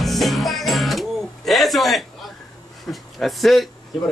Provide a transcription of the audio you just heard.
Eso es. That's it.